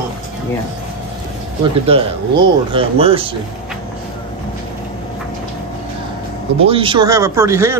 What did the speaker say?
Yeah. Look at that. Lord have mercy. But boy, you sure have a pretty hand.